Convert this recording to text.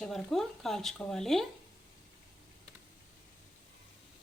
వరకు కాల్చుకోవాలి.